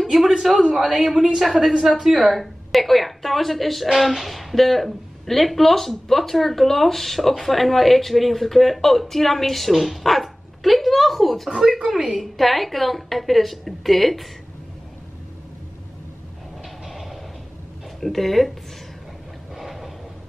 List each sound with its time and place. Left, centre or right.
0.6 s a man's voice: centre
16.8 s train: centre
18.0 s a woman's voice: centre
19.5 s a sound: centre